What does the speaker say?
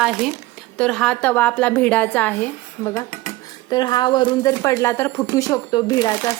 आहे. तर हा तवा आपला भिडाचा आहे बघा. तर हा वरून जर पडला तर फुटू शकतो भिडाचा.